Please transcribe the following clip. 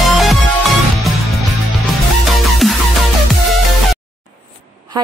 Hi.